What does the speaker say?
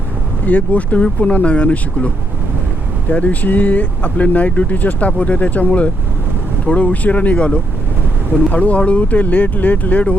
एक गोष्ट मी पुन्हा नव्यानं शिकलो. त्या दिवशी आपले नाईट ड्युटीचे स्टाफ होते, त्याच्यामुळं थोडं उशिरा निघालो, पण हळूहळू ते late late late होत.